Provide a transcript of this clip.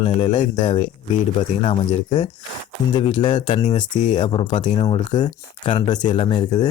நிலையில் இந்த வீடு பார்த்திங்கன்னா அமைஞ்சிருக்கு. இந்த வீட்டில் தண்ணி வசதி, அப்புறம் பார்த்திங்கன்னா உங்களுக்கு கரண்ட் வசதி எல்லாமே இருக்குது.